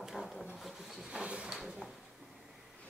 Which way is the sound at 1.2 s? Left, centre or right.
Centre.